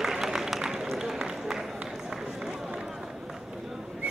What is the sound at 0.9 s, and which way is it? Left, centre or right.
Run, centre.